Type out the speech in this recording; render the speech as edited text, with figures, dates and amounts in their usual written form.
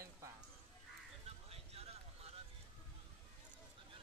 पास।